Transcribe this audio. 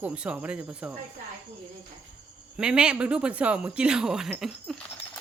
ก้มส่องบ่ได้จะบ่ส่อง แม่ๆ เบิ่งดูเพิ่นส่องเบิ่งกิโลนะ